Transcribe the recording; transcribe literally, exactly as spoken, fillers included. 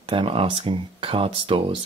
Them asking card stores.